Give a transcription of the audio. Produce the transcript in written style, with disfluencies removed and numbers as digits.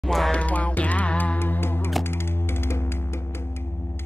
Wow.